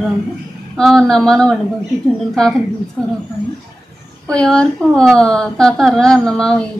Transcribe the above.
నా మనవాడిని పంపించిండు, తాతని పిలుచుకోరా పని. పోయే వరకు తాత రా అన్న మామయ్య.